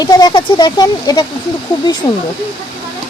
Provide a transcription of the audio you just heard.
এটা দেখাচ্ছি, দেখেন এটা কিন্তু খুবই সুন্দর।